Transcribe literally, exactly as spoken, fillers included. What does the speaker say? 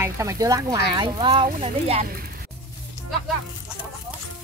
Sao mày chưa lắc của mày vậy? Wow, cái này để dành.